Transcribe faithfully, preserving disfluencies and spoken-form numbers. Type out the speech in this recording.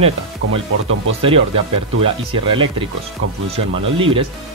Como el portón posterior de apertura y cierre eléctricos con función manos libres.